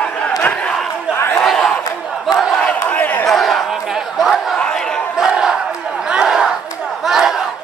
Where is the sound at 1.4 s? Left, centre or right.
Centre.